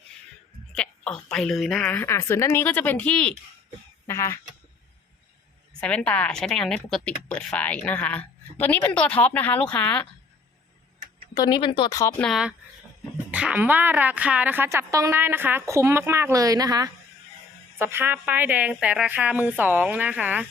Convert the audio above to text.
แกะออกไปเลยนะคะ อ่ะส่วนด้านนี้ก็จะเป็นที่นะคะ ใส่แว่นตาใช้งานได้ปกติเปิดไฟนะคะ ตัวนี้เป็นตัวท็อปนะคะ ลูกค้า ตัวนี้เป็นตัวท็อปนะคะ ถามว่าราคานะคะ จับต้องได้นะคะ คุ้มมากๆเลยนะคะ สภาพป้ายแดงแต่ราคามือสองนะคะ